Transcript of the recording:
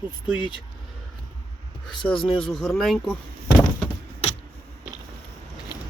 Тут стоїть. Все знизу гарненько.